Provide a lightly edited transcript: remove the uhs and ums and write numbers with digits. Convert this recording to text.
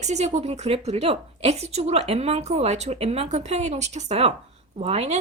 X제곱인 그래프를요. X축으로 m만큼, Y축으로 m만큼 평행이동시켰어요. Y는